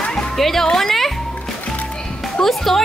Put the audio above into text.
You're the owner? Whose store?